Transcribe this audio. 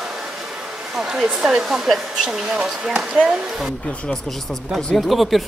O, tu jest cały komplet Przeminęło z wiatrem. Pan pierwszy raz korzysta z Tak, wyjątkowo pierwszy.